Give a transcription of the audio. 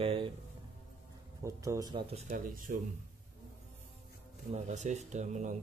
Foto 100 kali zoom. Terima kasih sudah menonton.